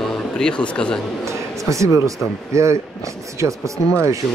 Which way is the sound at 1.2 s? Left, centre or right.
Right.